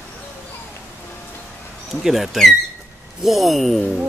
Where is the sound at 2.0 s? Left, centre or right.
Centre.